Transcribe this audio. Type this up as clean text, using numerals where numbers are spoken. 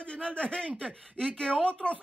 Llenar de gente y que otros.